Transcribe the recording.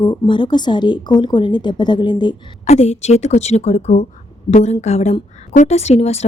మరొకసారి కోలుకోలేని దెబ్బ తగిలింది. అదే చేతికొచ్చిన కొడుకు దూరం కావడం. కోట శ్రీనివాసరావు.